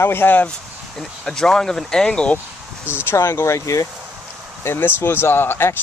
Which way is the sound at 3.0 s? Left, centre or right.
Left.